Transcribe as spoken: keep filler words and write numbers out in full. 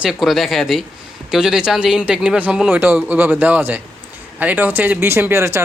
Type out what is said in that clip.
Check করে দেখায় দিই। কেউ যদি চান যে ইনটেক নেবেন সম্পূর্ণ, ওইটা ওইভাবে দেওয়া যায়। আর এটা হচ্ছে এই যে বিশ এম্পিয়ারের চার্জার।